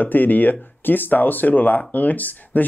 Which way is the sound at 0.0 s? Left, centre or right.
Left.